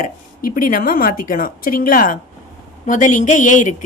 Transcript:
இப்படி நம்ம மாத்திக்கணும். சரிங்களா? முதல் இங்க ஏ இருக்கு.